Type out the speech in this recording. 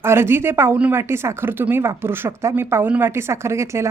अर्धी ते पाऊण वाटी साखर तुम्ही वापरू शकता. मी पाऊण वाटी साखर घेतलेला.